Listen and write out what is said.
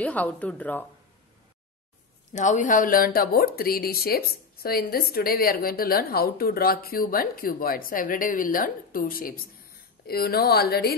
You how to draw. Now we have learnt about 3D shapes. So in this today we are going to learn how to draw cube and cuboid. So every day we will learn two shapes. You know already.